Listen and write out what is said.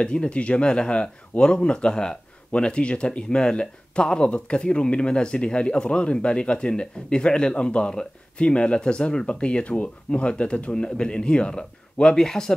المدينة جمالها ورونقها، ونتيجة الإهمال تعرضت كثير من منازلها لأضرار بالغة بفعل الأمطار، فيما لا تزال البقية مهددة بالانهيار. وبحسب.